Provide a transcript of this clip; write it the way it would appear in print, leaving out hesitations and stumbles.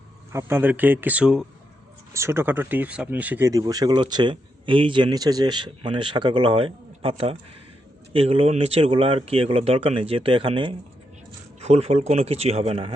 আপনাদেরকে কিছু ছোটোখাটো টিপস আপনি শিখিয়ে দিব। সেগুলো হচ্ছে এই যে নিচে যে মানে শাখাগুলো হয় পাতা, এগুলো নিচেরগুলো আর কি, এগুলো দরকার নেই, যেহেতু এখানে ফুল ফল কোনো কিছুই হবে না।